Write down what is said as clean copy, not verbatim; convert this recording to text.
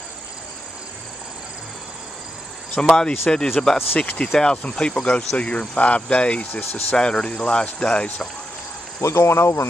Somebody said there's about 60,000 people goes through here in 5 days. This is Saturday, the last day. So we're going over and